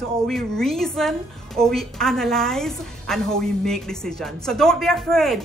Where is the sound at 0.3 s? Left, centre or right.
Centre.